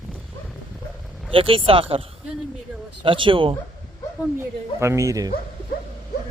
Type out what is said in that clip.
Який сахар? Я не міряла. А чого? Поміряю. Поміряю.